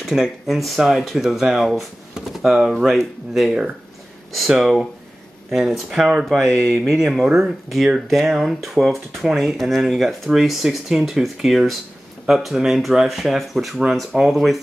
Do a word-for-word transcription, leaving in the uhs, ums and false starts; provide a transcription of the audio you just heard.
Connect inside to the valve uh, right there. So, and it's powered by a medium motor geared down twelve to twenty, and then we got three sixteen tooth gears up to the main drive shaft, which runs all the way